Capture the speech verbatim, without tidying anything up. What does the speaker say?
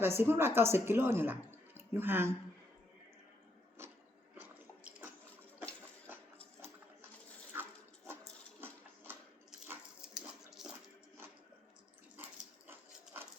แปดสิบร้อยเก้าสิบกิโลนี่แหละอยู่ห่าง